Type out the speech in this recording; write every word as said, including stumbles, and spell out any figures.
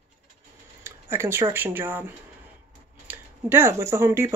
A construction job. Deb with the Home Depot.